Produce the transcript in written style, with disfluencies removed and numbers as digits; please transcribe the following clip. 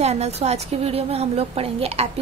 Channel. सो आज की video में हम लोग पढ़ेंगे।